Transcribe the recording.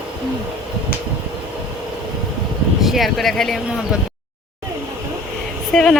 Share করে খাইলে মহব্বত। সেভেন।